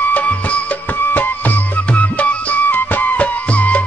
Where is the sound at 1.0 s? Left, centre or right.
Left.